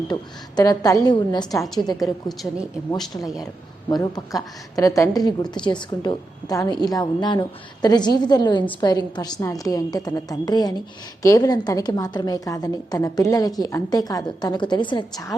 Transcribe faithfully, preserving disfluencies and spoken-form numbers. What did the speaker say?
అంటూ తన తల్లి ఉన్న స్టాచ్యూ దగ్గర కూర్చొని ఎమోషనల్ అయ్యారు. మరోపక్క తన తండ్రిని గుర్తు చేసుకుంటూ తాను ఇలా ఉన్నాను, తన జీవితంలో ఇన్స్పైరింగ్ పర్సనాలిటీ అంటే తన తండ్రి అని, కేవలం తనకి మాత్రమే కాదని తన పిల్లలకి, అంతేకాదు తనకు తెలిసిన చాలా.